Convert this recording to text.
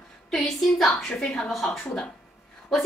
对于心脏是非常有好处的。我。